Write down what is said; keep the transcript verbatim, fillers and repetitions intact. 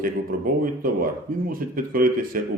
Як випробовують товар. Він мусить підкоритися.